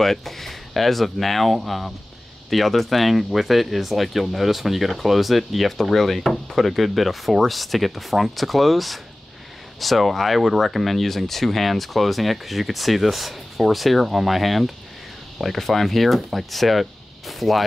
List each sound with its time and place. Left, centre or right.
0.0 s speech: centre